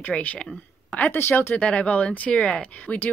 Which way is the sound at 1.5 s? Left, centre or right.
Left.